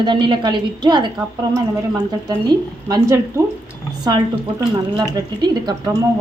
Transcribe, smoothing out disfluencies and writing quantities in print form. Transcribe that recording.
தண்ணியில் கழுவிட்டு அதுக்கப்புறமா இந்த மாதிரி மஞ்சள் தண்ணி, மஞ்சள் தூள், சால்ட்டு போட்டு நல்லா பிரட்டிட்டு இதுக்கப்புறமா.